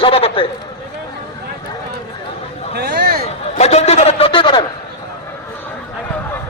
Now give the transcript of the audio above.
সভাপতি। ভাই, জলদি করেন, জলদি করেন।